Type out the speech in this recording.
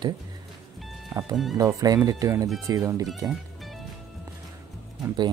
അപ്പം ലോ ഫ്ലെയിമിലിട്ട് വേണം ഇത് ചെയ്തുകൊണ്ടിരിക്കാൻ.